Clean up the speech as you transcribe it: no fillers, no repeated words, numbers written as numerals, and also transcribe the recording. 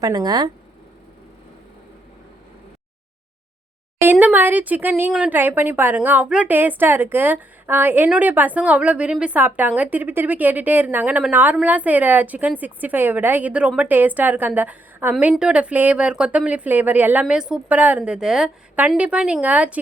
பண்ணுங்கள். இந்த மாதிரி சிக்கன் நீங்களும் ட்ரை பண்ணி பாருங்கள், அவ்வளோ டேஸ்ட்டாக இருக்குது. என்னுடைய பசங்க அவ்வளோ விரும்பி சாப்பிட்டாங்க, திருப்பி திருப்பி கேட்டுகிட்டே இருந்தாங்க. நம்ம நார்மலாக செய்கிற சிக்கன் 65 விட இது ரொம்ப டேஸ்ட்டாக இருக்குது. அந்த மின்ட்டோட ஃப்ளேவர், கொத்தமல்லி ஃப்ளேவர் எல்லாமே சூப்பராக இருந்தது. கண்டிப்பாக நீங்கள்.